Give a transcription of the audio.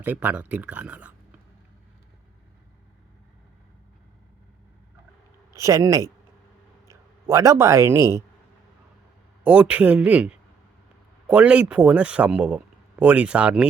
படத்தில் காணலாம். சென்னை வடபழனி ஓட்டலில் கொள்ளை போன சம்பவம். போலீசார்.